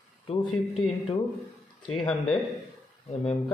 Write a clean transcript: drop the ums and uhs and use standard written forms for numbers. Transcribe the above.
250 × 300 mm।